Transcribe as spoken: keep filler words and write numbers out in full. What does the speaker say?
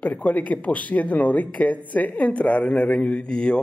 Per quelli che possiedono ricchezze entrare nel regno di Dio.